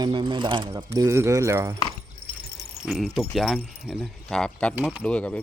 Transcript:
ไม่ได้แล้วครับดื้อเกินแล้ว ตุกยางเห็นไหมขาบกัดหมดด้วยครับ